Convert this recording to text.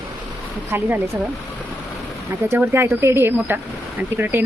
खाली झाले सगळं. आणि त्याच्यावरती आहे तो टेडी आहे मोठा आणि तिकडे.